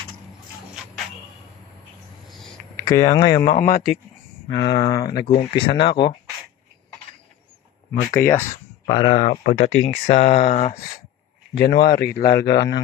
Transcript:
Kaya ngayon mga kamatik, nag-uumpisa na ako magkayas para pagdating sa January, larga ng